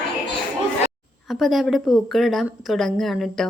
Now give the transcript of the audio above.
അപ്പോൾ അതവിടെ പൂക്കളിടാൻ തുടങ്ങുകയാണ് കേട്ടോ.